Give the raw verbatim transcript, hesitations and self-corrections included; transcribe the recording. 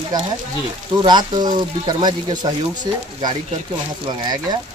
का है जी। तो रात विकर्मा जी के सहयोग से गाड़ी करके वहाँ से मंगाया गया।